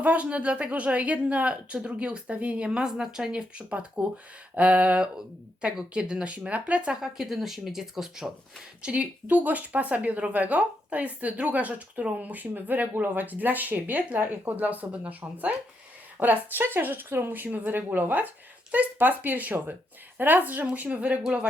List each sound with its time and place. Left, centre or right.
0.0 s a woman's voice: right
4.0 s a woman's voice: right
7.2 s speech: centre
8.8 s a woman's voice: right